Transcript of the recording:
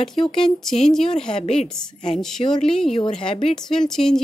But you can change your habits, and surely your habits will change.